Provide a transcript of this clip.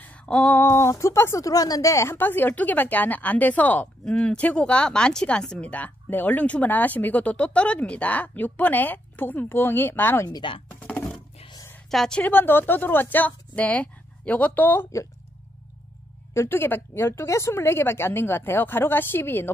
두 박스 들어왔는데 한 박스 12개밖에 안 돼서 재고가 많지가 않습니다. 네, 얼른 주문 안 하시면 이것도 또 떨어집니다. 6번에 부엉이 만원입니다. 자, 7번도 또 들어왔죠? 네, 요것도 12개, 24개밖에 안 된 것 같아요. 가로가 12,